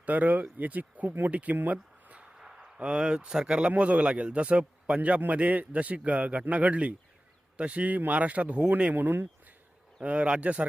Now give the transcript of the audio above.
तर याची खूप मोठी किंमत सरकारला मोजावी लागेल. जसं पंजाबमध्ये जशी घटना घडली तशी महाराष्ट्रात होऊ नये म्हणून राज्य.